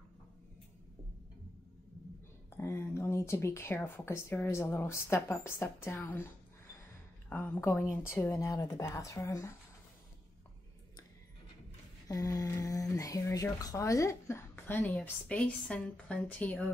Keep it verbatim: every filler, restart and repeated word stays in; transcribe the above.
And you'll need to be careful because there is a little step up, step down, um, going into and out of the bathroom. And here's your closet. Plenty of space and plenty of